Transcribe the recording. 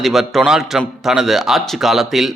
அதிபர் Donald Trump தனது ஆட்சி காலத்தில்